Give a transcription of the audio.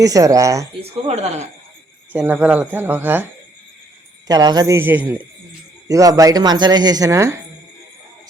తీసారా? తీసుకోకూడదు అలాగా. చిన్నపిల్లలు తెలవక తెలవక తీసేసింది. ఇదిగో బయట మంచాలు వేసేసానా.